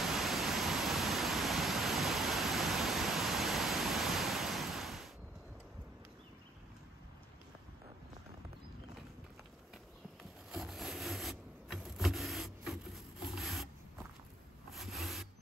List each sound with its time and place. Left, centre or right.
0.0 s pink noise: centre
10.5 s power windows: centre
14.7 s rub: centre